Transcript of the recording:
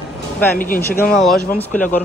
Vai, amiguinho, chegando na loja, vamos escolher agora.